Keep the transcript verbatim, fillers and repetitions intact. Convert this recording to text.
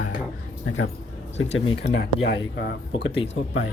ครับ นะครับ ซึ่งจะมีขนาดใหญ่กว่าปกติทั่วไป